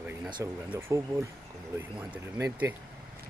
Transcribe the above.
Gallinazo jugando fútbol, como lo dijimos anteriormente.